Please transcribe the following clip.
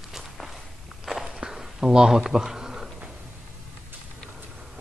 الله أكبر.